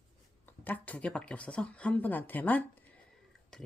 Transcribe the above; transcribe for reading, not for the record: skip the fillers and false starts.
딱 두 개밖에 없어서 한 분한테만.